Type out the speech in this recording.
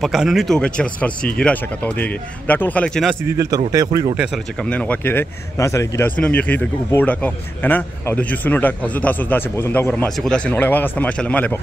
په قانوني توګه چرس خرڅېږي. راشه که تودېږي. دا ټول خلک چې ناست دي دلته روټۍ خوري، روټۍ سره چې کوم دی نو غوښې دی، ځان سره ګیلاسونه هم ایښي د اوبو ډک که نه او د جوسونو ډک. او زه تاسو داسې بوځم. دا ګوره ماسي خو داسې نوړی واغسته ماشاءالله، ماله به.